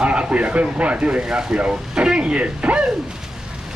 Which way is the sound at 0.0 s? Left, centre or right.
Right.